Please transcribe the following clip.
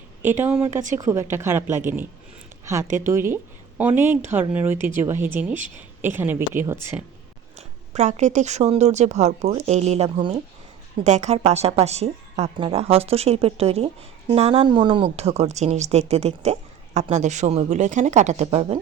এটাও আমার কাছে খুব একটা খারাপ লাগেনি। হাতে তৈরি অনেক ধরনের ঐতিহ্যবাহী জিনিস এখানে বিক্রি হচ্ছে। প্রাকৃতিক সৌন্দর্যে ভরপুর এই লীলাভূমি দেখার পাশাপাশি আপনারা হস্তশিল্পের তৈরি নানান মনোমুগ্ধকর জিনিস দেখতে দেখতে আপনাদের সময়গুলো এখানে কাটাতে পারবেন।